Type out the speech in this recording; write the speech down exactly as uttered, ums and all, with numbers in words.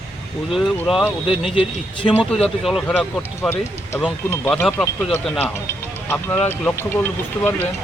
ওদের ওরা ওদের নিজের ইচ্ছে মতো যাতে চলাফেরা করতে পারে এবং কোনো বাধাপ্রাপ্ত যাতে না হয়। আপনারা লক্ষ্য করলে বুঝতে পারবেন।